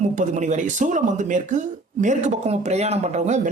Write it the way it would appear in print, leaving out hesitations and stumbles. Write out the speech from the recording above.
30 மணி வரை. சூலம் வந்து மேற்கு, மேற்கு பக்கம் பிரயாணம் பண்றவங்க.